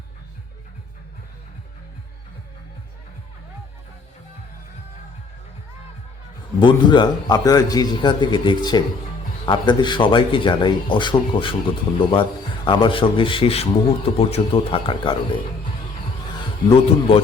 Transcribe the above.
বন্ধুরা, আপনারা যে যেখান থেকে দেখছেন আপনাদের সবাইকে জানাই অসংখ্য অসংখ্য ধন্যবাদ আমার সঙ্গে শেষ মুহূর্ত পর্যন্ত থাকার কারণে। নতুন বছর।